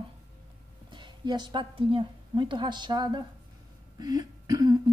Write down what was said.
E as patinhas muito rachadas.